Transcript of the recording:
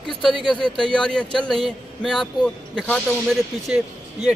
किस तरीके से तैयारियां चल रही हैं मैं आपको दिखाता हूं। मेरे पीछे ये।